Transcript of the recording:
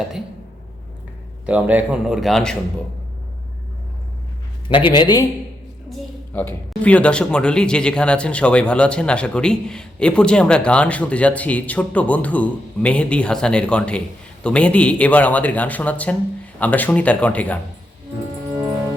সাথে। তো আমরা এখন ওর গান শুনবো, নাকি মেহেদি? জি। ওকে। প্রিয় দর্শক মণ্ডলী, যে যেখানে আছেন সবাই ভালো আছেন আশা করি। এ পর্যায়ে আমরা গান শুনতে যাচ্ছি ছোট্ট বন্ধু মেহেদি হাসানের কণ্ঠে। তো মেহেদি এবার আমাদের গান শোনাচ্ছেন, আমরা শুনি তার কণ্ঠে গান।